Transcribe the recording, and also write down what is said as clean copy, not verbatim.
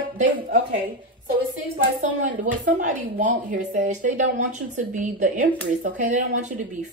Okay. So it seems like what somebody want here, Sag, they don't want you to be the Empress, okay? They don't want you to be